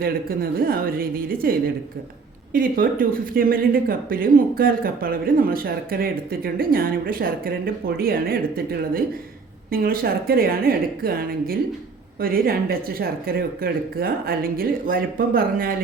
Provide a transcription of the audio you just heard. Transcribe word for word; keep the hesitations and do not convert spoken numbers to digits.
ചെയ്തെടുക്കുന്നത് ആ ഒരു രീതിയിൽ ചെയ്തെടുക്കുക. ഇതിപ്പോൾ to fifty M എല്ലിന്റെ കപ്പിൽ മുക്കാൽ കപ്പ് അളവിൽ നമ്മൾ ശർക്കര എടുത്തിട്ടുണ്ട്. ഞാനിവിടെ ശർക്കരന്റെ പൊടിയാണ് എടുത്തിട്ടുള്ളത്. നിങ്ങൾ ശർക്കരയാണ് എടുക്കുകയാണെങ്കിൽ ഒരു രണ്ടച്ച് ശർക്കരയൊക്കെ എടുക്കുക. അല്ലെങ്കിൽ വലിപ്പം പറഞ്ഞാൽ.